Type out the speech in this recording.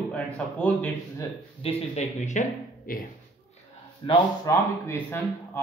And suppose this is the equation A. Now from equation